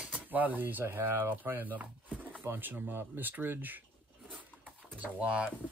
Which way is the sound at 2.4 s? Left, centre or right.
Right.